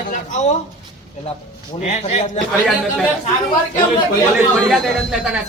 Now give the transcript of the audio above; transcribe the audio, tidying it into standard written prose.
લખાવો. પેલા પોલીસ ફરિયાદ ફરિયાદ નથી લેતા. સારવાર કેમ નથી? પોલીસ ફરિયાદ નથી લેતા.